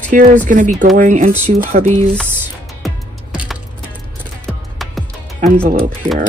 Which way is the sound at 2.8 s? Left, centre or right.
Centre.